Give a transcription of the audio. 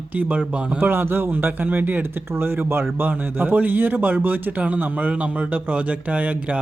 ബൾബാണ്. അപ്പോൾ അത് ഉണ്ടാക്കാൻ വേണ്ടി എടുത്തിട്ടുള്ള ഒരു ബൾബാണ് ഇത്. അപ്പോൾ ഈ ഒരു ബൾബ് വെച്ചിട്ടാണ് നമ്മൾ നമ്മളുടെ പ്രോജക്റ്റായ.